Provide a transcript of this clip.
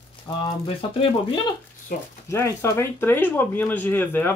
Ah, vem só 3 bobinas? Só. Gente, só vem 3 bobinas de reserva.